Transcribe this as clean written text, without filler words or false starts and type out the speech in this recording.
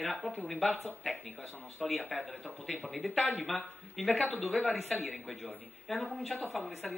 Era proprio un rimbalzo tecnico, adesso non sto lì a perdere troppo tempo nei dettagli, ma il mercato doveva risalire in quei giorni e hanno cominciato a farlo risalire.